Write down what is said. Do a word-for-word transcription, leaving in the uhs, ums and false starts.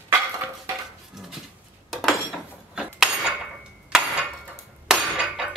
(no speech)